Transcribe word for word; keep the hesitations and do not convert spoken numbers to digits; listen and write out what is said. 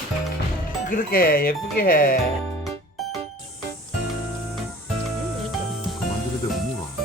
그렇게 예쁘게 해. 그만 들이대고 물어.